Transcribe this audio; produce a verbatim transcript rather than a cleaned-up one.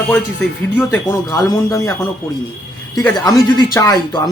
করেছি, সেই ভিডিওতে কোনো গালমন্দ আমি এখনও করিনি, ঠিক আছে? আমি যদি চাই তো আমি।